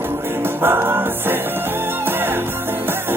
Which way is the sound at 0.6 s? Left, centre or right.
Right.